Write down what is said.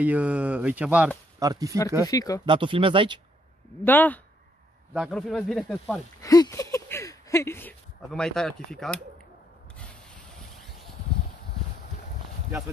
E ceva artifică. Artifică. Dar tu filmezi aici? Da. Dacă nu filmezi bine, te spargi. Avem aici artifica. Ia să